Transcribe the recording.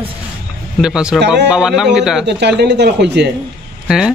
ডেফাছড়া। বাবার নাম কিতা? চাইল্ড লাইনে তারা কইছে। হ্যাঁ?